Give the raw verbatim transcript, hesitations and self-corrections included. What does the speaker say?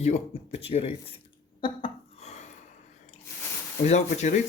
На печериці. Взяв печериці.